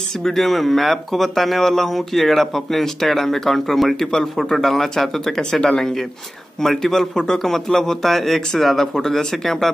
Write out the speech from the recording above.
इस वीडियो में मैं आपको बताने वाला हूं कि अगर आप अपने इंस्टाग्राम अकाउंट पर मल्टीपल फोटो डालना चाहते हो तो कैसे डालेंगे। मल्टीपल फोटो का मतलब होता है एक से ज़्यादा फोटो। जैसे कि यहाँ पर आप